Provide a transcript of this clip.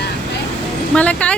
मला काय.